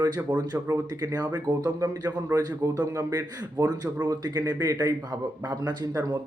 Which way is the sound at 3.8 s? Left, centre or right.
Right.